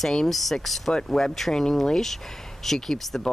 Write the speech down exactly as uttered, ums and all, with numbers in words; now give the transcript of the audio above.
Same six-foot web training leash. She keeps the